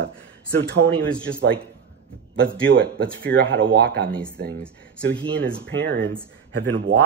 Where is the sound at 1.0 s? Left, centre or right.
Centre.